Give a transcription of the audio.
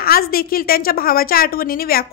आज देखील त्यांच्या भावाच्या आठवणीने व्याकुळ.